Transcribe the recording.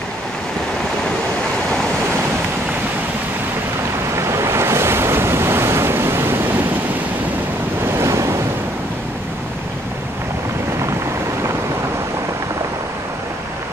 (no speech)